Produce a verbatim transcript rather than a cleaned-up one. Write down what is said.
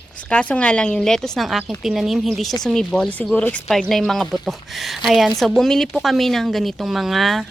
Kaso nga lang yung lettuce ng aking tinanim, hindi siya sumibol. Siguro expired na yung mga buto. Ayan, so bumili po kami ng ganitong mga